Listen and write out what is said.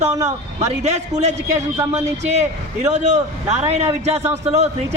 ఉన్నాం. మరి ఇదే స్కూల్ ఎడ్యుకేషన్ సంబంధించి ఈరోజు నారాయణ విద్యా సంస్థలు, శ్రీ